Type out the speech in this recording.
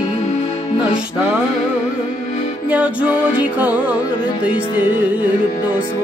Našta net žodžiai kartais tirpdo.